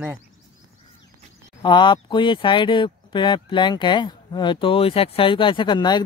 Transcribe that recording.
आपको ये side plank है, तो इस एक्सरसाइज को ऐसे करना है।